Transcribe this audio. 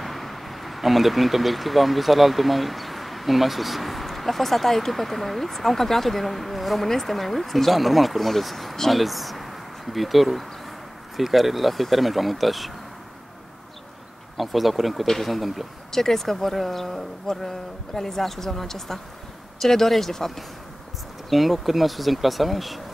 Am îndeplinit obiectiv, am visat la altul mult mai sus. La fosta ta echipă te mai uiți? Au un campionatul din românesc te mai uiți? Da, normal că urmăresc, mai ales Viitorul, la fiecare meci m-am uitat și am fost la curent cu tot ce se întâmplă. Ce crezi că vor realiza sezonul acesta? Ce le dorești, de fapt? Un loc cât mai sus în clasament și